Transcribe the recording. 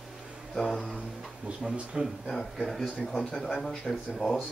Dann muss man das können. Ja, generierst den Content einmal, stellst den raus.